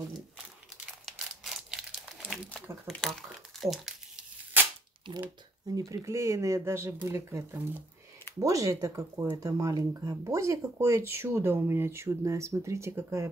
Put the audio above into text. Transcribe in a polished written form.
Как-то так. О, вот. Они приклеенные даже были к этому. Боже, это какое-то маленькое. Боже, какое чудо у меня чудное. Смотрите, какая